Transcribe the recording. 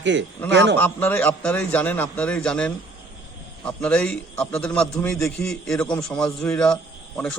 না, আপনারাই জানেন, আপনারাই আপনাদের মাধ্যমেই দেখি এরকম সমাজদ্রোহীরা অনেক।